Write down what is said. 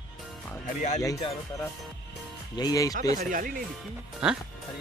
हरियाली चारों तरफ, यही है स्पेस। हरियाली नहीं दिखी। हाँ?